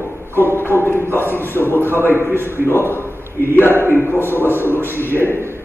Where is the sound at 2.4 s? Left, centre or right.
Left.